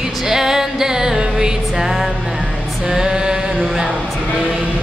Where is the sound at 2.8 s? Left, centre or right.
Centre.